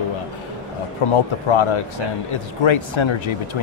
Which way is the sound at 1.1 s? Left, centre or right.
Left.